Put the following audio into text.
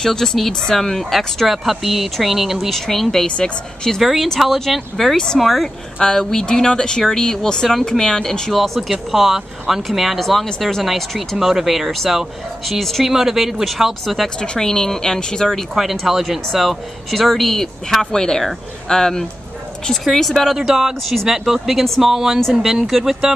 She'll just need some extra puppy training and leash training basics. She's very intelligent, very smart. We do know that she already will sit on command, and she will also give paw on command as long as there's a nice treat to motivate her. So she's treat motivated, which helps with extra training, and she's already quite intelligent, so she's already halfway there. She's curious about other dogs. She's met both big and small ones and been good with them.